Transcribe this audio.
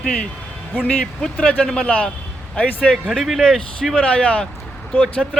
गुणी पुत्र जन्मला, ऐसे घडविले शिवराया, तो छत्र.